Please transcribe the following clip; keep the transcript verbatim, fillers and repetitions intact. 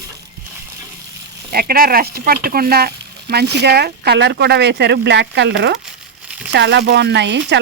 ఎక్కడ రస్ట్ పట్టకుండా మంచిగా కలర్ కూడా వేశారు, బ్లాక్ కలరు. చాలా బాగున్నాయి. చాలా.